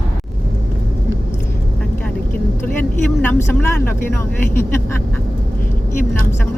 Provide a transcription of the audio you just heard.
หลังจากได้กินทุเรียนอิ่มหนำสำราญแล้วพี่น้องเอ้ย อิ่มหนำสำ